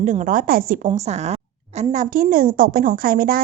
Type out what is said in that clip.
180 องศา อันดับที่ 1 ตกเป็นของใครไม่ได้